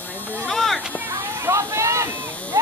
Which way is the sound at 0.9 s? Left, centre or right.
Right.